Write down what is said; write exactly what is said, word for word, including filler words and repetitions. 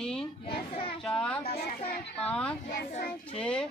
तीन, चार, पाँच, छः।